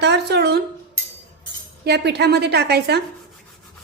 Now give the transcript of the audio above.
हातावर चोळून या पिठामध्ये टाकायचा.